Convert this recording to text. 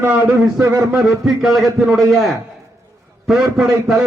நாடு விஸ்வகர்ம வெற்றி கழகத்தினுடைய போர்ப்படை தலைவர்.